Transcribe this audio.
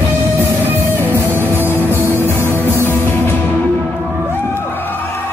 (no speech)